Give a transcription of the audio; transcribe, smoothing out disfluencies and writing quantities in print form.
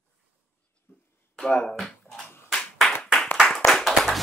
Bye.